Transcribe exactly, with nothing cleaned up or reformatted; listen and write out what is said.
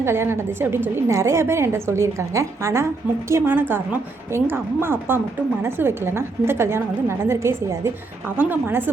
கல்யாணம் நடந்துச்சு அப்படின்னு சொல்லி நிறைய பேர் என்கிட்ட சொல்லியிருக்காங்க. ஆனால் முக்கியமான காரணம், எங்கள் அம்மா அப்பா மட்டும் மனசு வைக்கலைன்னா இந்த கல்யாணம் வந்து நடந்திருக்கே செய்யாது. அவங்க மனசு.